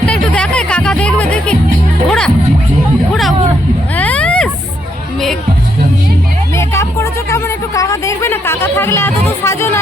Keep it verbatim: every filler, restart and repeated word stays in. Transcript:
একটু দেখাই, কাকা দেখবে, দেখি। ঘোরা ঘোরা ঘোরা। মেকআপ করেছো কেমন, একটু কাকা দেখবে না? কাকা থাকলে এত তো সাজো না।